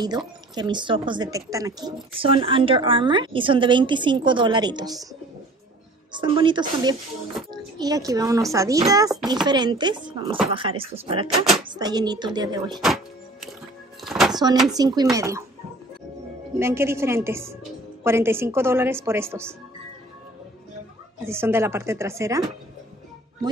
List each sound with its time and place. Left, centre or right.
0.6 s a woman's voice: centre
6.1 s a woman's voice: centre
12.8 s music: centre
14.0 s a sound: centre
14.3 s a sound: centre
14.7 s a woman's voice: centre
16.5 s a woman's voice: centre
21.2 s a woman's voice: centre